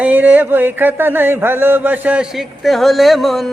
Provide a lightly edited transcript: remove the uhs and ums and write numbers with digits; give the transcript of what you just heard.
রে বই খাতা নাই, ভালোবাসা শিখতে হলে মন।